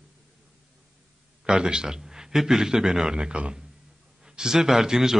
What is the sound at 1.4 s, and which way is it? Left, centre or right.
A man's voice, centre.